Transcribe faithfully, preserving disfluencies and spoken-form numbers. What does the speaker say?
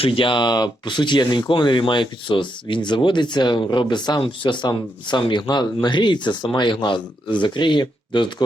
Я, по суті, я нікому не виймаю підсос. Він заводиться, робить сам, все сам, сам ігла нагріється, сама ігла закриє. Додатково.